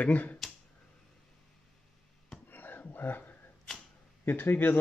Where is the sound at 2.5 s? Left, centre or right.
Left.